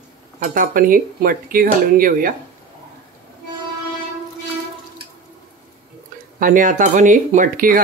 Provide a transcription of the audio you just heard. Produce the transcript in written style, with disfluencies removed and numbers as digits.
आता आपण ही मटकी घालून घेऊया. आणि आता आपण ही मटकी.